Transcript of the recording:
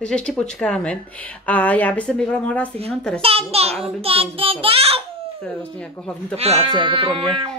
Takže ještě počkáme. A já bych se bývala mohla dát stejně jenom Teresku a Anna by mi stejně zůstala. To je vlastně jako hlavní ta práce jako pro mě.